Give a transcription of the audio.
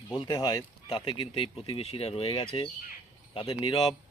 বলতে হয়, তাতে কিন্তু এই প্রতিবেশীরা রয়ে গেছে। তাদের নীরব